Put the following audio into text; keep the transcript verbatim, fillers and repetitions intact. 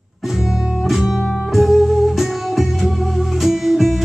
(no speech)